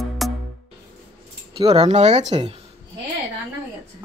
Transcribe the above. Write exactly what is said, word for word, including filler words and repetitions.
কি গো, রান্না হয়ে গেছে? হ্যাঁ, রান্না হয়ে গেছে।